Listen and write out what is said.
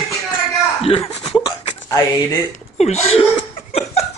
You're fucked. I ate it. Oh shit.